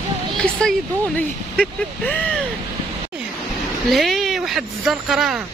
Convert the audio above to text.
كيصيدوني. ليه واحد الزنقة راه.